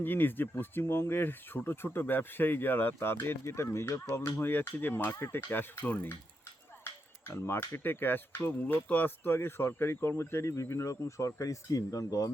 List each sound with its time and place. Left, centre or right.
0.0 s speech: left